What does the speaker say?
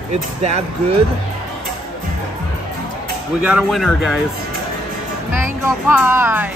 It's that good. We got a winner, guys. Mango pie.